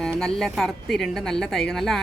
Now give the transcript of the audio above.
നല്ല കറുത്തിരുണ്ട് നല്ല തൈകൾ, നല്ല.